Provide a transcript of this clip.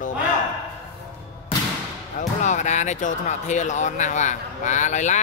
ដូរមកហើយប្លកដានេះចូលថ្នាក់ធាល្អណាស់បាទបាទឡៃឡា។